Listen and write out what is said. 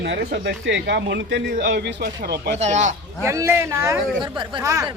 येणारे सदस्य आहे का म्हणून त्यांनी अविश्वास ठराव पास केला. केले ना. हा.